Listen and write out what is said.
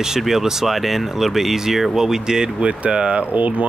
It should be able to slide in a little bit easier. What we did with the old one.